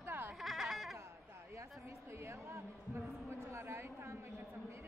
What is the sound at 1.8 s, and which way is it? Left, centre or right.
A woman's voice, right.